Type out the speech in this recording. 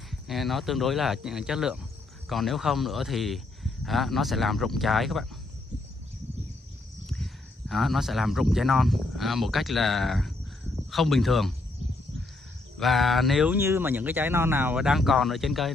Nó tương đối là chất lượng. Còn nếu không nữa thì nó sẽ làm rụng trái các bạn. Nó sẽ làm rụng trái non một cách là không bình thường. Và nếu như mà những cái trái non nào đang còn ở trên cây.